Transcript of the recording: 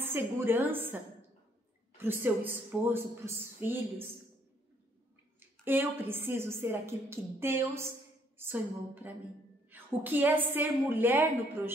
Segurança para o seu esposo, para os filhos. Eu preciso ser aquilo que Deus sonhou para mim. O que é ser mulher no projeto?